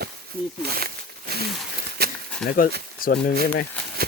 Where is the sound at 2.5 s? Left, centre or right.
Left.